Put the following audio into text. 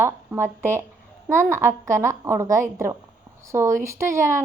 ಮತ್ತು ನನ್ನ ಅಕ್ಕನ ಹುಡುಗ ಇದ್ದರು. ಸೊ ಇಷ್ಟು ಜನ.